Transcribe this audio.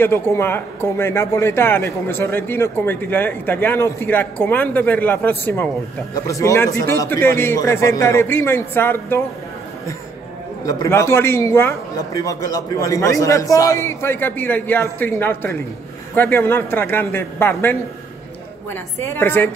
Come napoletano, come sorrentino e come italiano ti raccomando per la prossima volta. La prossima volta Innanzitutto devi presentare prima in sardo la tua lingua, la prima lingua e poi fai capire agli altri in altre lingue. Qua abbiamo un'altra grande barman. Buonasera.